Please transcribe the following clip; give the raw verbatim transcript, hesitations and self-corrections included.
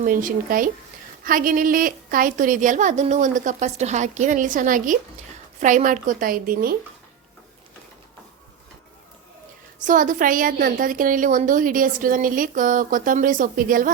ಮೆಣಸಿನ್ಕಾಯಿ. ಹಾಗೆಯೇ ಇಲ್ಲಿ ಕಾಯಿ ತುರಿ ಇದೆಯಲ್ವ, ಅದನ್ನು ಒಂದು ಕಪ್ಪಷ್ಟು ಹಾಕಿ ನಾನಿಲ್ಲಿ ಚೆನ್ನಾಗಿ ಫ್ರೈ ಮಾಡ್ಕೋತಾ ಇದ್ದೀನಿ. ಸೊ ಅದು ಫ್ರೈ ಆದ ನಂತರ ಅದಕ್ಕೆ ನಾನಿಲ್ಲಿ ಒಂದು ಹಿಡಿಯಷ್ಟು ನಾನಿಲ್ಲಿ ಕೊತ್ತಂಬರಿ ಸೊಪ್ಪಿದೆಯಲ್ವ.